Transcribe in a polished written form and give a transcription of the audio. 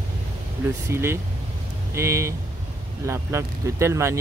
le filet et la plaque de telle manière.